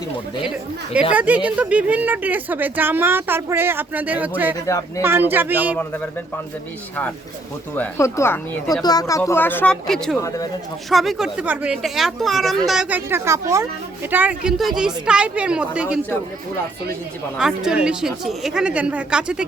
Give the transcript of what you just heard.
মধ্যে। এটা দিয়ে কিন্তু বিভিন্ন ড্রেস হবে, জামা, তারপরে আপনাদের হচ্ছে পাঞ্জাবি। জামা বানাতে পারবেন, পাঞ্জাবি, শার্ট, ফতুয়া, ফতুয়া, ফতুয়া, কাতুয়া সবকিছু সবই করতে পারবেন। এটা এত আরামদায়ক একটা কাপড়। এটা কিন্তু এই যে স্টাইপের মধ্যে কিন্তু ফুল 48 ইঞ্চি বানানো। 48 ইঞ্চি। এখানে দেন ভাই, কাছে থেকে।